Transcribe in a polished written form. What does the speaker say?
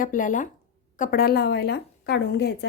आपल्याला कपडा लावायला काढून घ्यायचा.